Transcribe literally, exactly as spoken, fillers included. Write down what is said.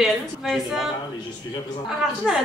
Vincent. Et je suis représentant. À partir de la